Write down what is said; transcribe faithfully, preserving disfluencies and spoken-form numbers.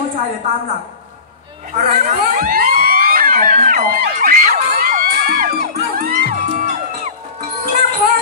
ผู้ชายเดี๋ยวตามหลัง อะไรนะ ตบไม่ตบ น้ำเพ